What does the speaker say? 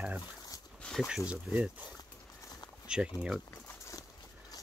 Have pictures of it. Checking out.